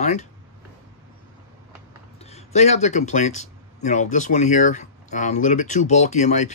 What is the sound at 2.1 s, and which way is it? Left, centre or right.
Speech, centre.